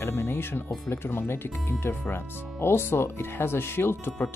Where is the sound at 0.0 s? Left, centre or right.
Left.